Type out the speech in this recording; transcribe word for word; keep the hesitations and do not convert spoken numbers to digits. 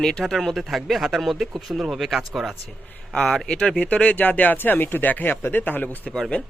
Net হাতার মধ্যে থাকবে, হাতার মধ্যে খুব সুন্দরভাবে কাজ করা আছে। আর এটার ভেতরে যা দেওয়া আছে আমি একটু দেখাই আপনাদের, তাহলে বুঝতে পারবেন।